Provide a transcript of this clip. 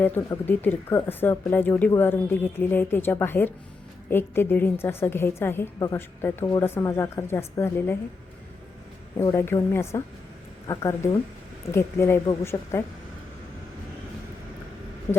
यातून अगदी तिरकं असं आपला जेवढी गोळा रुंदी घेतलेली आहे त्याच्या बाहेर 1 ते 1.5 इंच असं घ्यायचं आहे. बघा शकताय, थोडासा माझा आकार जास्त झालेला आहे. एवढा घेऊन मी असा आकार देऊन घेतलेला आहे, बघू शकताय.